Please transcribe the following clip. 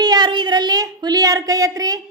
ಯಾರು ಇದರಲ್ಲಿ? ಹುಲಿ ಯಾರು? ಕೈ ಎತ್ರಿ.